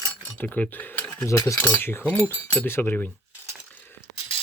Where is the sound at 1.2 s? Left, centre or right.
Left.